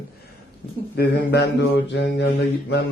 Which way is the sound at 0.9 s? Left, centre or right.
Left.